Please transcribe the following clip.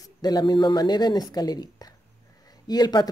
De la misma manera en escalerita. Y el patrón.